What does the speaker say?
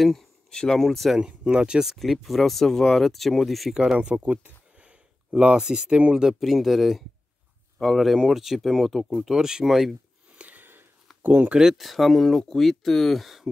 Și la mulți ani! În acest clip vreau să vă arăt ce modificare am făcut la sistemul de prindere al remorcii pe motocultor și mai concret am înlocuit